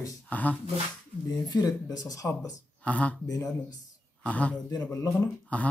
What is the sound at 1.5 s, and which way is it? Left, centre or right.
Speech, left.